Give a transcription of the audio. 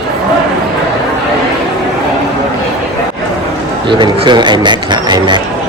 นี่เป็นเครื่อง iMac ฮะ iMac.